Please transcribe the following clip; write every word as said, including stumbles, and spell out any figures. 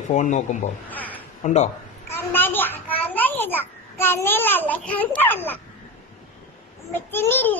Phone നോക്കുമ്പോ ഉണ്ടോ? കണ്ടാടിയാ, കണ്ടാടിയല്ല, കണ്ണിലല്ല, കണ്ടല്ല, ഉമ്മച്ചിനില്ല.